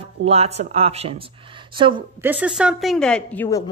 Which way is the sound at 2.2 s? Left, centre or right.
Centre.